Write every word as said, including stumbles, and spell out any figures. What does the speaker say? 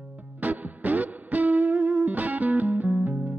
(no speech)